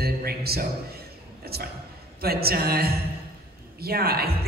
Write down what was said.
ring, so that's fine. But yeah, I